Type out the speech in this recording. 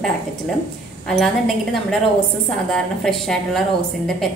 പാക്കറ്റിൽ. അല്ലാന്നുണ്ടെങ്കിൽ നമ്മുടെ റോസ് സാധാരണ ഫ്രഷ് ആയിട്ടുള്ള റോസിന്റെ.